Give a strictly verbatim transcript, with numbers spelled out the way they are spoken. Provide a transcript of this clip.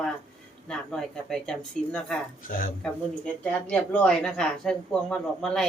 นาคน้อยก็ไปจำศีลเนาะค่ะ ครับ กับมื้อนี้ก็จัดเรียบร้อยนะคะเทิงพวงมาหลอกมาไล่